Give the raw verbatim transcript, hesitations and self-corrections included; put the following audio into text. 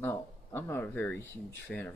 Now, I'm not a very huge fan of